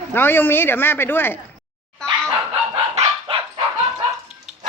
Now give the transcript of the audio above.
น้องยูมิเดี๋ยวแม่ไปด้วย ต้อง